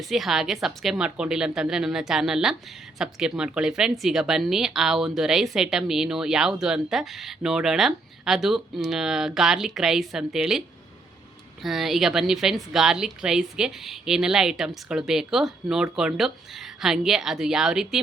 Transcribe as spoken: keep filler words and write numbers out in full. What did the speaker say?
ಹಾಗೆ ಸಬ್ಸ್ಕ್ರೈಬ್ ಮಾಡ್ಕೊಂಡಿಲ್ಲ ಅಂತಂದರೆ ನನ್ನ ಚಾನಲ್ನ ಸಬ್ಸ್ಕ್ರೈಬ್ ಮಾಡ್ಕೊಳ್ಳಿ ಫ್ರೆಂಡ್ಸ್. ಈಗ ಬನ್ನಿ, ಆ ಒಂದು ರೈಸ್ ಐಟಮ್ ಏನು, ಯಾವುದು ಅಂತ ನೋಡೋಣ. ಅದು ಗಾರ್ಲಿಕ್ ರೈಸ್ ಅಂತೇಳಿ. ಈಗ ಬನ್ನಿ ಫ್ರೆಂಡ್ಸ್, ಗಾರ್ಲಿಕ್ ರೈಸ್ಗೆ ಏನೆಲ್ಲ ಐಟಮ್ಸ್ಗಳು ಬೇಕು ನೋಡಿಕೊಂಡು ಹಾಗೆ ಅದು ಯಾವ ರೀತಿ.